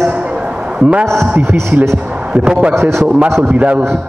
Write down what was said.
Más difíciles, de poco acceso, más olvidados.